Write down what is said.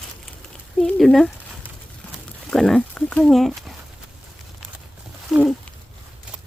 นี่ดูนะ ก่อนนะค่อยๆแงะ นี่